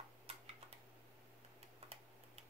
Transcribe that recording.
(no speech)